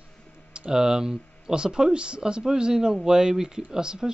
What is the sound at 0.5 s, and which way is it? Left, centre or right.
Speech, centre.